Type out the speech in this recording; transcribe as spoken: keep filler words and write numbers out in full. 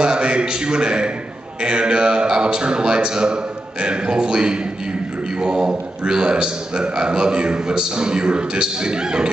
Have a Q and A, and uh, I will turn the lights up, and hopefully you, you all realize that I love you, but some of you are disfigured looking.